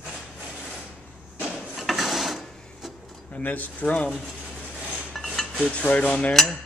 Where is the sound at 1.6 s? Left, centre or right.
Centre.